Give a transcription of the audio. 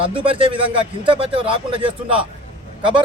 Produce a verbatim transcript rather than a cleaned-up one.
రద్దుపరిచే విధంగా, కించపరిచే రాకుండా చేస్తున్న. ఖబర్.